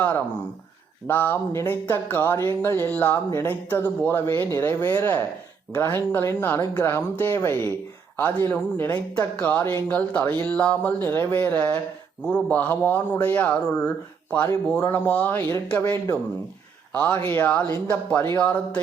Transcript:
நாம் நினைத்த காரியங்கள் எல்லாம் நினைத்தது போலவே நிறைவேற கிரகங்களின் அனுக்கிரகம் தேவை. அதிலும் நினைத்த காரியங்கள் தடையில்லாமல் நிறைவேற குரு பகவானுடைய அருள் பரிபூரணமாக இருக்க வேண்டும். ஆகையால் இந்த பரிகாரத்தை